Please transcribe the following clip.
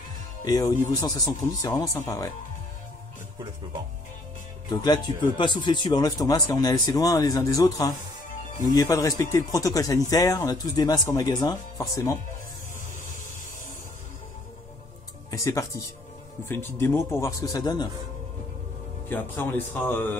Et au niveau sensation de conduite, c'est vraiment sympa, ouais. Du coup, là, je peux pas. Donc là, tu peux pas souffler dessus, bah, enlève ton masque, hein, on est assez loin les uns des autres. Hein. N'oubliez pas de respecter le protocole sanitaire, on a tous des masques en magasin, forcément. Et c'est parti. On fait une petite démo pour voir ce que ça donne. Puis après, on laissera.